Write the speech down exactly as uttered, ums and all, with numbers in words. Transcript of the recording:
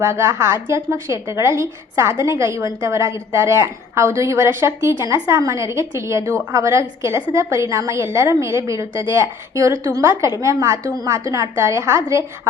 ಆಧ್ಯಾತ್ಮ ಕ್ಷೇತ್ರಗಳಲ್ಲಿ ಸಾಧನೆಗೈಯುವಂಥವರಾಗಿರ್ತಾರೆ. ಹೌದು, ಇವರ ಶಕ್ತಿ ಜನಸಾಮಾನ್ಯರಿಗೆ ತಿಳಿಯದು. ಅವರ ಕೆಲಸದ ಪರಿಣಾಮ ಎಲ್ಲರ ಮೇಲೆ ಬೀಳುತ್ತದೆ. ಇವರು ತುಂಬ ಕಡಿಮೆ ಮಾತು ಮಾತನಾಡ್ತಾರೆ, ಆದರೆ.